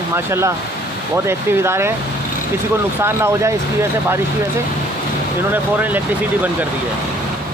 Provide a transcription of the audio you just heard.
माशाल्लाह बहुत एक्टिव इदारे हैं, किसी को नुकसान ना हो जाए इसकी वजह से, बारिश की वजह से इन्होंने फ़ौरन इलेक्ट्रिसिटी बंद कर दी है।